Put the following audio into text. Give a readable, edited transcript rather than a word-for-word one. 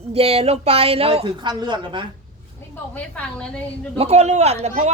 แย่ลงไปแล้ว ไม่ถึงขั้นเลือดเลยไหม ไม่บอกไม่ฟังนะ มันก็เลือดแหละเพราะว่า